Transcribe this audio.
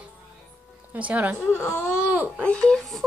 Let me see, hold on. No, I hate.